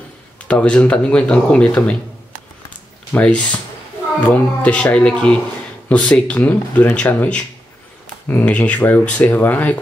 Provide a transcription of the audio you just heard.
Talvez ele não tá nem aguentando comer também. Mas vamos deixar ele aqui no sequinho durante a noite. A gente vai observar.